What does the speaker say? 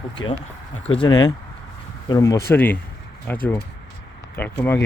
볼게요. 그 전에 이런 모서리 아주 깔끔하게.